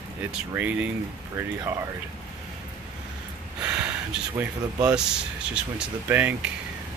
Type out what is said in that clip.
It's raining pretty hard. I'm just waiting for the bus. Just went to the bank.